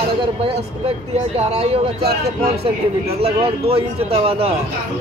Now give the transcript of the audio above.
अगर वयस्क व्यक्ति है, गहराई होगा 4 से 5 सेंटीमीटर, लगभग 2 इंच दबाना है।